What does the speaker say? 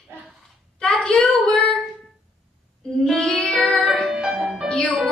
That you were near. You